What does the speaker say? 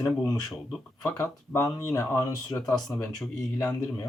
Bulmuş olduk. Fakat ben yine A'nın sürati aslında beni çok ilgilendirmiyor.